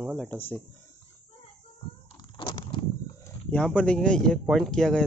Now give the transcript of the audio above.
Let us see. यहाँ पर देखिएगा एक पॉइंट किया गया।